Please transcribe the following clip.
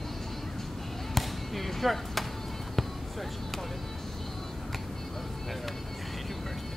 You're short. Switch. All good. That was there. You were.